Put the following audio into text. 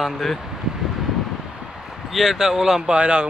Yerdə olan bayrağımız.